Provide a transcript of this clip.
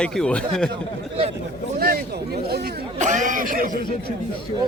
IQ. Myślę, że rzeczywiście.